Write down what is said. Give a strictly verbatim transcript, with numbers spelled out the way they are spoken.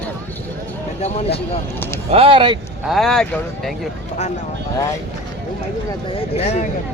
పెద్ద మనిషి. Right, Goud, thank you.